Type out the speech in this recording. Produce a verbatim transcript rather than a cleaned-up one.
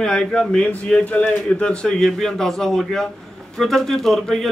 आएगा। मीन्स ये चले इधर से ये भी अंदाज़ा हो गया, कुदरती तौर पे ये।